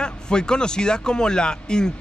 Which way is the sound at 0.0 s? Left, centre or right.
Left.